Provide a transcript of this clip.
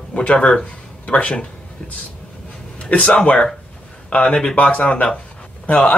Whichever direction. It's somewhere. Maybe a box, I don't know.